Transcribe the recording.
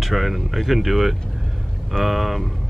Tried and I couldn't do it.